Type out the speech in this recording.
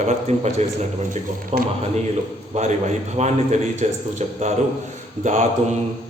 ప్రవర్తింపచేసినటువంటి గొప్ప మహనీయులు. వారి వైభవాన్ని తెలియచేస్తూ చెప్తారు. దాతుం.